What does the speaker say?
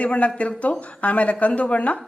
ಬಣ್ಣಕ್ಕೆ ತಿರುಗ್ತು, ಆಮೇಲೆ ಕಂದು ಬಣ್ಣ.